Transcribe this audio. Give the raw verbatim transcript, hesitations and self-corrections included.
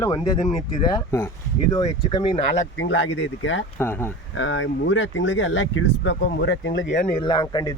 ಒಂದೇ ದಿನ ನಿಂತಿದೆ. ಹಾಂ. ಇದು ಹೆಚ್ಚು ಕಮ್ಮಿ ನಾಲ್ಕು ತಿಂಗಳಾಗಿದೆ ಇದಕ್ಕೆ. ಹಾಂ ಹಾಂ ಆ, ಮೂರೇ ತಿಂಗಳಿಗೆ ಎಲ್ಲ ಕೀಳಿಸ್ಬೇಕು, ಮೂರೇ ತಿಂಗಳಿಗೆ ಏನು ಇಲ್ಲ ಅನ್ಕೊಂಡಿದ್ವಿ.